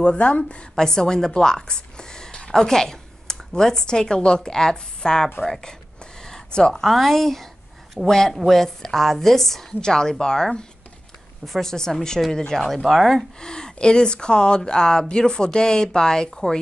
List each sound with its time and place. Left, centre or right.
0.0 s speech: left
0.7 s a woman's voice: centre
6.2 s a sound: centre
6.7 s a woman's voice: centre
13.4 s speech: centre